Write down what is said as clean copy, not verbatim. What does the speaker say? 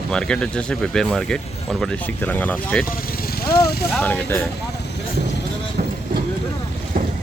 Market వచ్చేసి Pebbair market, Wanaparthy district, Telangana state. మనకైతే.